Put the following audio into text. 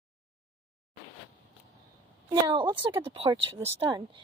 Now, let's look at the parts for this gun.